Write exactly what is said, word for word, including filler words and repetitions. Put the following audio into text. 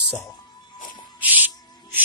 So. Shh.